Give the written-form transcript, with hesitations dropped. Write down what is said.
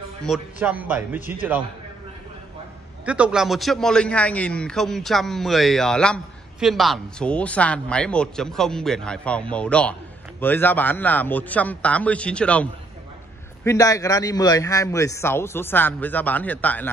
179 triệu đồng. Tiếp tục là một chiếc Morning 2015 phiên bản số sàn, máy 1.0, biển Hải Phòng, màu đỏ với giá bán là 189 triệu đồng. Hyundai Grand i10 216 số sàn với giá bán hiện tại là